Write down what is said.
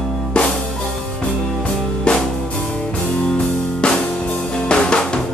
(no speech)